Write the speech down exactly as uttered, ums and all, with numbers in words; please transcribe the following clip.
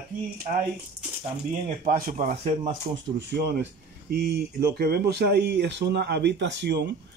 Aquí hay también espacio para hacer más construcciones y lo que vemos ahí es una habitación.